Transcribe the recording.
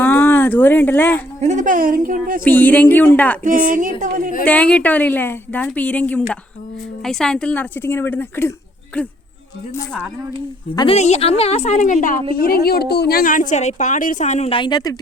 ആ, അതുപോലെ ഉണ്ടല്ലേ? പീരങ്കി ഉണ്ട. തേങ്ങ ഇട്ട പോലെ ഇല്ലേ? ഇതാണ് പീരങ്കി ഉണ്ട. ഈ സാധനത്തിൽ നിറച്ചിട്ട് ഇങ്ങനെ വിടുന്ന കിടു കിടു. അത് ഈ അമ്മ ആ സാധനം കണ്ടാ പീരങ്കി കൊടുത്തു. ഞാൻ കാണിച്ചു തരാം. ഈ പാടൊരു സാധനം ഉണ്ട്, അതിന്റെ അകത്ത്.